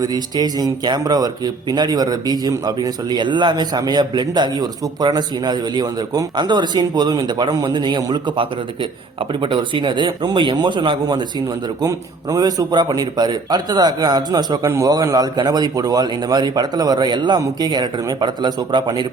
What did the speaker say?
Staging, camera work, பின்னாடி வர்ற BGM அப்படின்னு சொல்லி எல்லாமே செமையா பிளெண்ட் ஆகி ஒரு சூப்பரான சீனா அது வெளியே வந்திருக்கும். அந்த ஒரு சீன் போதும் இந்த படம் வந்து நீங்க முழுக்க பாக்குறதுக்கு. அப்படிப்பட்ட ஒரு சீன் அது. ரொம்ப எமோஷன் ஆகவும் அந்த சீன் வந்திருக்கும். ரொம்பவே சூப்பரா பண்ணிருப்பாரு. அடுத்ததாக அர்ஜுன் அசோகன், மோகன்லால், கணபதி பொதுவாள் இந்த மாதிரி படத்துல வர்ற எல்லா முக்கிய கேரக்டருமே படத்துல சூப்பரா பண்ணிருப்பாங்க.